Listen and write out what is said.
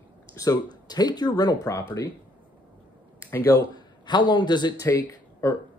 So take your rental property and go, how long does it take, or